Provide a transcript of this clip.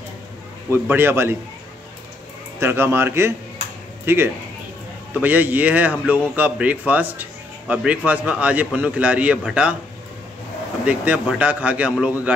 वो बढ़िया वाली तड़का मार के, ठीक है। तो भैया ये है हम लोगों का ब्रेकफास्ट, और ब्रेकफास्ट में आज ये पन्नू खिला रही है भटा। अब देखते हैं भटा खा के हम लोगों की।